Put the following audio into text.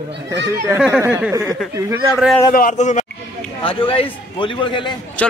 Tuition चल रहा है दोबारा तो सुना। आजो गाइस वॉलीबॉल खेलें। चलो।